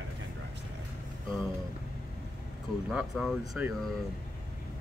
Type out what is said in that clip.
Of 10 drives today? Coach Locks always say,